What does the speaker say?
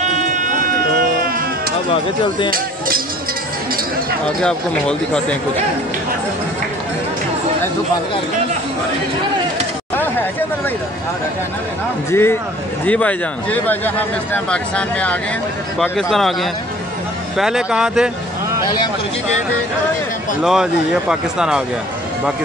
तो अब आगे चलते हैं, आगे आपको माहौल दिखाते हैं कुछ। जी जी भाईजान। जी भाईजान, हम इस टाइम पाकिस्तान में आ गए हैं। पाकिस्तान आ गए हैं। पहले कहाँ थे? पहले हम तुर्की गए थे। लो जी, ये पाकिस्तान आ गया। बाकी।